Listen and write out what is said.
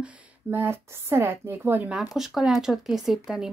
mert szeretnék vagy mákos kalácsot készíteni,